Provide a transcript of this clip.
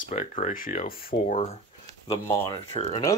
Aspect ratio for the monitor.